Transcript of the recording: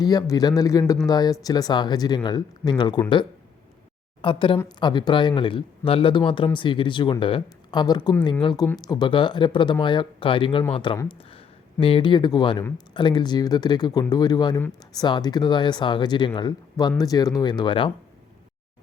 വില നൽകേണ്ടുന്നതായ ചില സാഹചര്യങ്ങൾ നിങ്ങൾക്കുണ്ട്. അത്തരം അഭിപ്രായങ്ങളിൽ നല്ലത് മാത്രം സ്വീകരിച്ചുകൊണ്ട് അവർക്കും നിങ്ങൾക്കും ഉപകാരപ്രദമായ കാര്യങ്ങൾ മാത്രം നേടിയെടുക്കുവാനും അല്ലെങ്കിൽ ജീവിതത്തിലേക്ക് കൊണ്ടുവരുവാനും സാധിക്കുന്നതായ സാഹചര്യങ്ങൾ വന്നു ചേർന്നു എന്ന് വരാം.